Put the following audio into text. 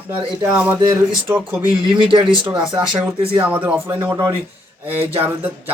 আপনার এটা আমাদের স্টক খুবই লিমিটেড স্টক আছে। আশা করতেছি আমাদের অফলাইনে মোটামুটি যারা।